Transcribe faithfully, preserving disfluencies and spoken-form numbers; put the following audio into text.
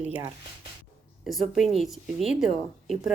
Мільярд. Зупиніть відео і